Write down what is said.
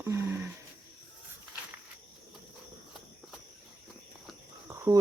Khu.